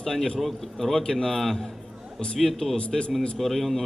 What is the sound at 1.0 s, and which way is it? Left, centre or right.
Speech, centre.